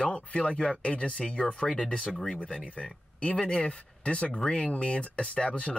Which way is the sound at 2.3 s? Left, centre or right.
Left.